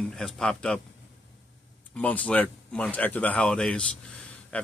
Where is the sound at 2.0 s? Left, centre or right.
Centre.